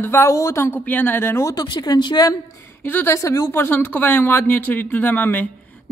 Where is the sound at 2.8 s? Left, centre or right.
Left.